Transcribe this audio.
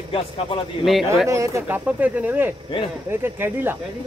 ගස් කපලා තියෙනවා. මේ නෑ, ඒක කපපු එක නෙවෙයි. ඒක කැඩිලා.